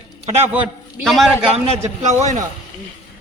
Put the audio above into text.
ફટાફટ તમારા ગામના જેટલા હોય ને.